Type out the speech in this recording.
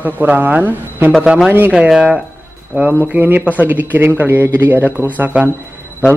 Kekurangan. Yang pertama ini kayak mungkin ini pas lagi dikirim kali ya, jadi ada kerusakan. Lalu.